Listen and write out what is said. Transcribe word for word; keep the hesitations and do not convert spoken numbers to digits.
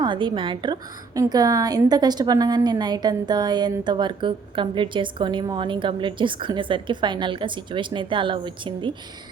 అది మ్యాటర్. ఇంకా ఎంత కష్టపడినా కానీ నేను నైట్ అంతా ఎంత వర్క్ కంప్లీట్ చేసుకొని మార్నింగ్ కంప్లీట్ చేసుకునేసరికి ఫైనల్గా సిచ్యువేషన్ అయితే అలా వచ్చింది.